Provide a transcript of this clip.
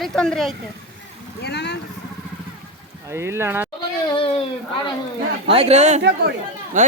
ತೊಂದರೆ ಐತೆ. ಇಲ್ಲ ಅಣ್ಣ. ನಾಯಕ್ರೆ.